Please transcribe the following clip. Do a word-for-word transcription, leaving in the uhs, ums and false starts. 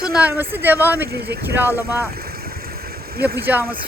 Onarması devam edilecek kiralama yapacağımız.